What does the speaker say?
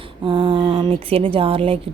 മിക്സിയുടെ ജാറിലേക്ക്.